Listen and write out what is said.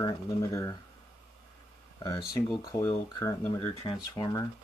Current limiter, single coil current limiter transformer.